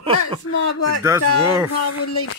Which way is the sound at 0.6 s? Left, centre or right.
Left.